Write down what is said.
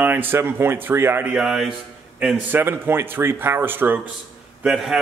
7.3 IDIs and 7.3 Powerstrokes that have